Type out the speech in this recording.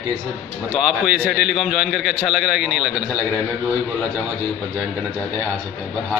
कैसे। तो आपको Asia telecom join करके अच्छा लग रहा है कि नहीं लग रहा है? अच्छा लग रहा है। मैं भी वही बोलना चाहूँगा, जो ज्वाइन करना चाहते हैं आ सकते हैं, पर।